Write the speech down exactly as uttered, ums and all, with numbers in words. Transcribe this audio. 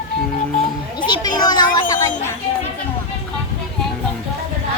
Hmm. Isipin mo nawa sa kanya. Isipin mo. Mm.